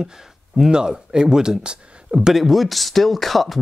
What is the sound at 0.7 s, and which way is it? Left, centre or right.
Speech, centre.